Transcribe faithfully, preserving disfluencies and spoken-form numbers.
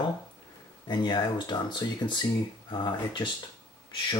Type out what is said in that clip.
And yeah, it was done. So you can see uh, it just shows.